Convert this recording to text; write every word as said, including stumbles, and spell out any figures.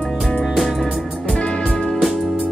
(no speech)